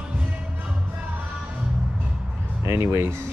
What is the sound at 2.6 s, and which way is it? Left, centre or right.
Speech, right.